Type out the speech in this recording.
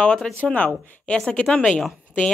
A tradicional. Essa aqui também, ó, tem.